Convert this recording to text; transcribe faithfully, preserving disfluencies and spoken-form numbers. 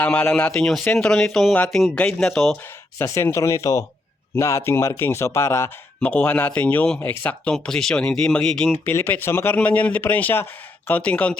Tama lang natin yung sentro nitong ating guide na to sa sentro nito na ating marking. So para makuha natin yung eksaktong posisyon, hindi magiging pilipit. So magkaroon man yan ng diferensya, counting-counting.